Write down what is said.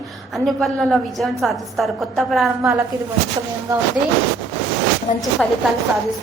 అన్ని పనులలో విజయం సాధిస్తారు. కొత్త ప్రారంభాలకు ఇది మంచి సమయంగా ఉంది. మంచి ఫలితాలు సాధిస్తారు.